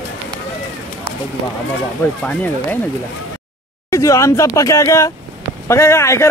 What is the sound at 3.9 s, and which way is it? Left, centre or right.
Speech, centre.